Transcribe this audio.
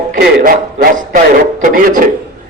পক্ষে রাস্তায় রক্ত দিয়েছে।